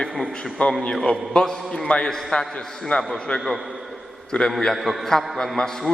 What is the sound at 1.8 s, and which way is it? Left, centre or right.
Speech, left.